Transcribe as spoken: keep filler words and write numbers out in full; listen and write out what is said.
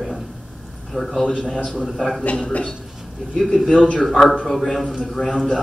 At our college, and I asked one of the faculty members, if you could build your art program from the ground up,